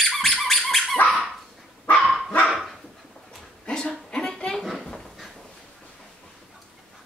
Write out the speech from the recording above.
Hvad så? Er der ikke derinde?